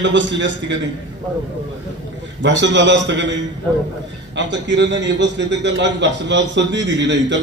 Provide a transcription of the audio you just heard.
बसलेली असती का नाही? भाषण झालं असतं का नाही? आमचा किरण आणि हे बसले तर त्याला आम्ही भाषणाला संधी दिली नाही. त्याला.